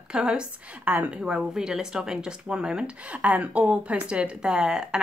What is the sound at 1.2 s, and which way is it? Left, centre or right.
A woman's voice, centre.